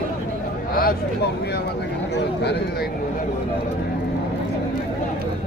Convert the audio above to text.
சும்மா உண்மையாக வந்தாங்க. ஒரு தரகு 500.